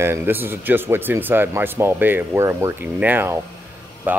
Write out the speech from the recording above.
And this is just what's inside my small bay of where I'm working now. But